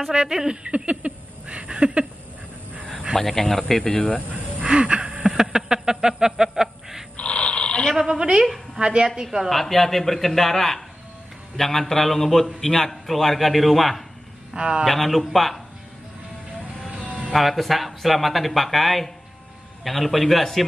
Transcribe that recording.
Translatein. Banyak yang ngerti itu juga. Hanya Bapak Budi, hati-hati kalau. Hati-hati berkendara. Jangan terlalu ngebut. Ingat keluarga di rumah. Jangan lupa alat keselamatan dipakai. Jangan lupa juga SIM.